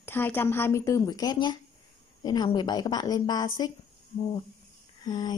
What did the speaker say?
224 mũi kép nhé. Lên hàng 17 các bạn lên 3 xích, 1, 2.